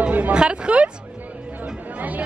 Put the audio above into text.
Gaat het goed?